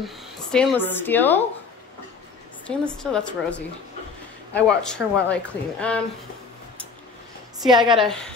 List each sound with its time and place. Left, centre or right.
0.0 s speech: centre
2.6 s speech: centre
7.6 s a woman's voice: centre
8.1 s speech: centre